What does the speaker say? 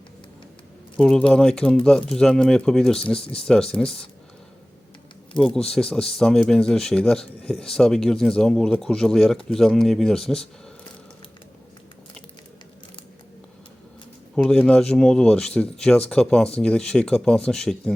Burada da ana ekranında düzenleme yapabilirsiniz isterseniz. Google Ses Asistan ve benzeri şeyler, hesaba girdiğiniz zaman burada kurcalayarak düzenleyebilirsiniz. Burada enerji modu var. İşte cihaz kapansın ya da şey kapansın şeklinde.